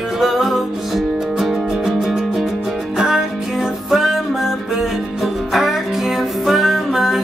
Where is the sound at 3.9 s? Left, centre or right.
Centre.